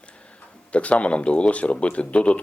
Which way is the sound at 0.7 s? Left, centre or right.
Left.